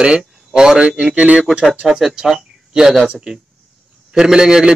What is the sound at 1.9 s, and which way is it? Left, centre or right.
A man's voice, centre.